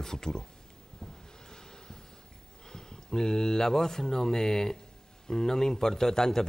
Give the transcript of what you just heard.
Futuro? La voz no me importó tanto.